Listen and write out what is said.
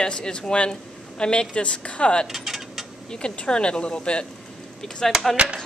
This is when I make this cut, you can turn it a little bit because I've undercut.